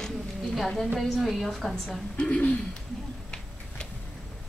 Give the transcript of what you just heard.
Yeah, then there is no area of concern. Yeah.